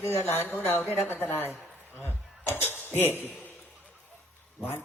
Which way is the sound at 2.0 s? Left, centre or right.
Left.